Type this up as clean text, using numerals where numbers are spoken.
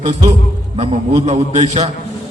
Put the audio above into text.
ನಮ್ಮ ಮೂಲ ಉದ್ದೇಶ.